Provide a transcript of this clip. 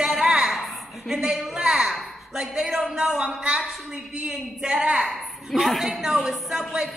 Dead ass. And they laugh like they don't know I'm actually being dead ass. All they know is Subway.